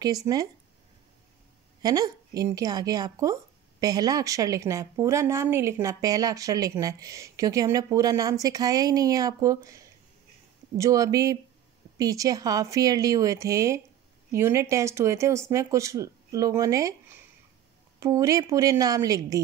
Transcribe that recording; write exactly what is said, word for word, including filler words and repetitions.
इसमें, है ना। इनके आगे आपको पहला अक्षर लिखना है, पूरा नाम नहीं लिखना, पहला अक्षर लिखना है, क्योंकि हमने पूरा नाम सिखाया ही नहीं है आपको। जो अभी पीछे हाफ ईयरली हुए थे, यूनिट टेस्ट हुए थे, उसमें कुछ लोगों ने पूरे पूरे नाम लिख दिए।